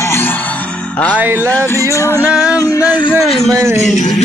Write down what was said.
I love you nam.